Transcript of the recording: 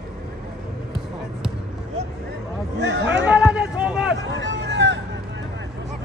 Молодец, Omad!